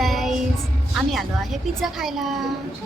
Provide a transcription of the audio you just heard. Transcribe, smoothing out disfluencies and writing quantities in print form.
Guys, आम्ही आलो आहे पिझ्झा खायला.